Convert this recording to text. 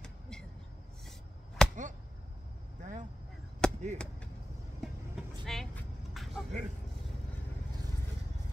Down. Here. Nè.